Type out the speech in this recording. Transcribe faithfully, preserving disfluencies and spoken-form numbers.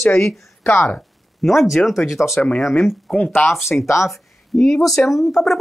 Aí, cara, não adianta o edital sair amanhã, mesmo com T A F, sem T A F, e você não tá preparado.